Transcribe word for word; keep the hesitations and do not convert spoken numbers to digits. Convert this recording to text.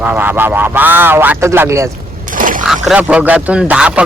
बाबा बाबा वाटच लागली आज. अकरा फगातून दहा.